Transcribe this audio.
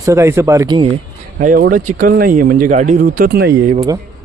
असं काहीसं पार्किंग आहे. हा एवढं चिखल नाही आहे, म्हणजे गाडी रुतत नाही आहे. बघा.